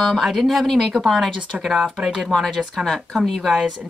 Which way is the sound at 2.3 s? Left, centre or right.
Centre.